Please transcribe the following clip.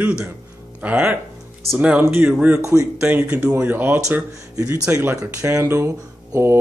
Do them. All right. So now I'm gonna give you a real quick thing you can do on your altar. If you take like a candle or